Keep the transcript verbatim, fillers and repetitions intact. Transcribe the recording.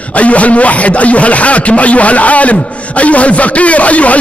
أيها الموحد، أيها الحاكم، أيها العالم، أيها الفقير، أيها.